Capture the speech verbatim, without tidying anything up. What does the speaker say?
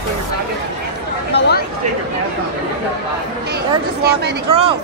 My what? They're just walking drove.